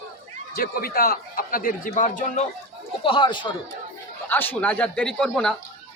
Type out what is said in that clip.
যে কবিতা আপনাদের জিবার জন্য উপহার স্বরূপ। তো আসুন, আজ আর দেরি করব না।